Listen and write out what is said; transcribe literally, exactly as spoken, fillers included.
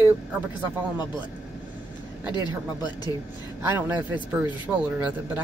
Or because I fall on my butt. I did hurt my butt too. I don't know if it's bruised or swollen or nothing, but I